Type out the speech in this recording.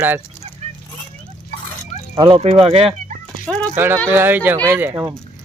હાલો પીવા કે. સોડા પીવા આવી જાવ, કહી દે. એમ.